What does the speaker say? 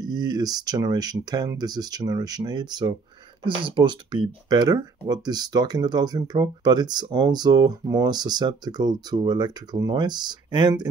is generation 10, this is generation 8, so this is supposed to be better, what is stock in the Dolphin Pro, but it's also more susceptible to electrical noise. And in